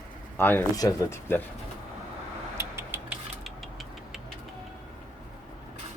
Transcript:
Aynen üst çatıda tipler.